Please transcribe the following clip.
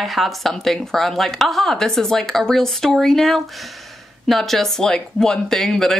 I have something where I'm like, aha, this is like a real story now. Not just like one thing that I